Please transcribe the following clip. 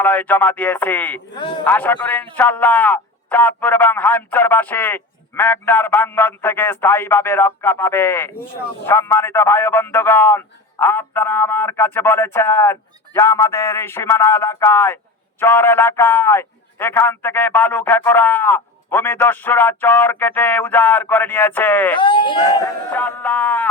জমা দিয়েছি। আশা করি ইনশাল্লাহ চাঁদপুর এবং হাইমচরবাসী মেঘনার ভাঙ্গন থেকে স্থায়ীভাবে রক্ষা পাবে। সম্মানিত ভাই বন্ধুগণ, আপনারা আমার কাছে বলেছেন যে আমাদের এই সীমানা এলাকায়, চর এলাকায় এখান থেকে বালু খেকোরা ভূমিদস্যুরা চর কেটে উজাড় করে নিয়েছে। ইনশাল্লাহ।